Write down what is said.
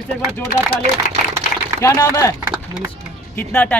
एक बार जोरदार ताली। क्या नाम है? मनीष कुमार। कितना टाइम?